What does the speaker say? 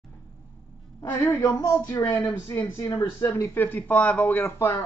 All right, here we go. Multi-random CNC number 7055. Oh, we got to fire